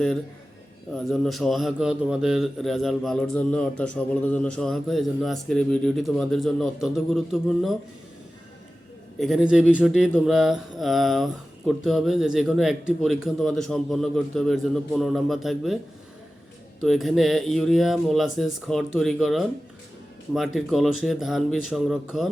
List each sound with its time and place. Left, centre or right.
0.9 s a man's voice: centre
9.1 s a man's voice: centre
16.8 s a man's voice: centre